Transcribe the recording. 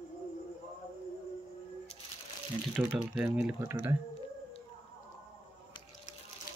ଏଠି total family ଫଟୋଟା।